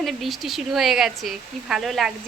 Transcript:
এখানে বৃষ্টি শুরু হয়ে গেছে, কি ভালো লাগছে।